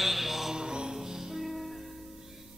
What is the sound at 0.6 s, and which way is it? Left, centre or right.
Music, right.